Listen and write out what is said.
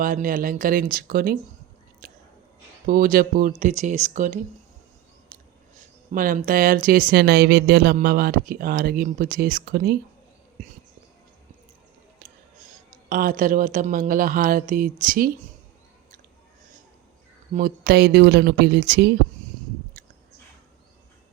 వారిని అలంకరించుకొని పూజ పూర్తి చేసుకొని మనం తయారు చేసిన నైవేద్యాలు అమ్మవారికి ఆరగింపు చేసుకొని ఆ తర్వాత మంగళహారతి ఇచ్చి ముత్తైదువులను పిలిచి.